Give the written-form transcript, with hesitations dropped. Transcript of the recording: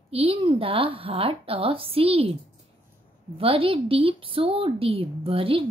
In the heart of seed, buried deep, so deep, buried.